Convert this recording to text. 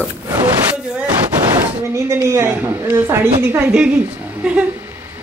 तो जो है रात में नींद नहीं आएगी, साड़ी ही दिखाई देगी।